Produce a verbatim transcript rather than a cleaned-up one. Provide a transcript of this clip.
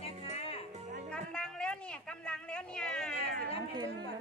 กำลังแล้วเนี่ยกำลังแล้วเนี่ย น้องเพน